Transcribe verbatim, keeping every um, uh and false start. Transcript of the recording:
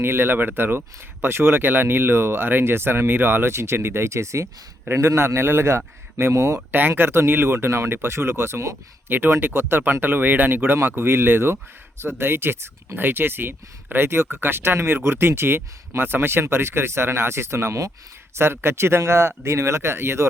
నీళ్ళు ఎలా పెడతారు, పశువులకు ఎలా నీళ్ళు అరేంజ్ చేస్తారని మీరు ఆలోచించండి దయచేసి. రెండున్నర నెలలుగా మేము ట్యాంకర్తో నీళ్లు కొంటున్నామండి పశువుల కోసము. ఎటువంటి కొత్త పంటలు వేయడానికి కూడా మాకు వీలు లేదు. సో దయచేసి దయచేసి రైతు యొక్క కష్టాన్ని మీరు గుర్తించి మా సమస్యను పరిష్కరిస్తారని ఆశిస్తున్నాము సార్. ఖచ్చితంగా దీని వెనక ఏదో.